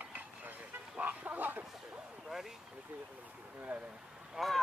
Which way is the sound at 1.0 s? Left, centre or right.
Right.